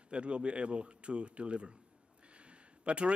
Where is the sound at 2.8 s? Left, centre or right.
Right.